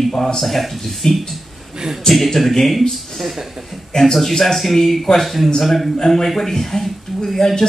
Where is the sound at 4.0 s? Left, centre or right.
Centre.